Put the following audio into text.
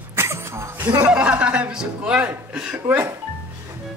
Bishi koi. Wait.